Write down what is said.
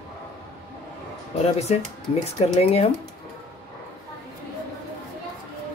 और अब इसे मिक्स कर लेंगे हम।